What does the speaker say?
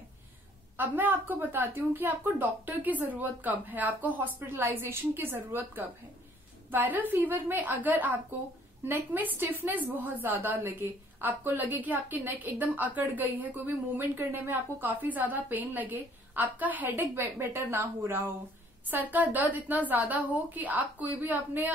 अब मैं आपको बताती हूँ कि आपको डॉक्टर की जरूरत कब है, आपको हॉस्पिटलाइजेशन की जरूरत कब है। वायरल फीवर में अगर आपको नेक में स्टिफनेस बहुत ज्यादा लगे, आपको लगे कि आपकी नेक एकदम अकड़ गई है, कोई भी मूवमेंट करने में आपको काफी ज्यादा पेन लगे, आपका हेडेक बेटर ना हो रहा हो, सर का दर्द इतना ज्यादा हो कि आप कोई भी अपने